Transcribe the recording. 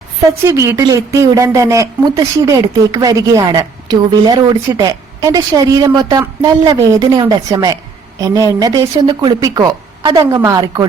സച്ചി വീട്ടിലെത്തിയ ഉടൻ തന്നെ മുത്തശ്ശിയുടെ അടുത്തേക്ക് വരികയാണ്. ടൂ വീലർ ഓടിച്ചിട്ട് എന്റെ ശരീരം മൊത്തം നല്ല വേദനയുണ്ട് അച്ഛമ്മേ, എന്നെ എണ്ണ തേച്ചൊന്ന് കുളിപ്പിക്കോ, അതങ്ങ് മാറിക്കോളും.